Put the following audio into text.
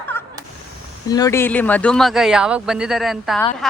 ಇಲ್ಲಿ ನೋಡಿ, ಇಲ್ಲಿ ಮದುಮಗ ಯಾವಾಗ ಬಂದಿದ್ದಾರೆ ಅಂತ.